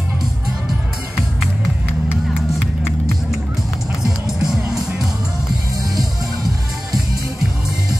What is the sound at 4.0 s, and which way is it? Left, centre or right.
Music, centre.